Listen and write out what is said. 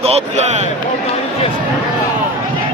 Dobrze! Wolno idziesz, kurwa!